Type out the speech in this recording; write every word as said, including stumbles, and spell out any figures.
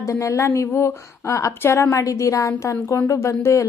ಅದನ್ನೆಲ್ಲ ನೀವು ಅಪಚಾರ ಮಾಡಿದ್ದೀರಾ ಅಂತ ಅಂದ್ಕೊಂಡು ಬಂದು.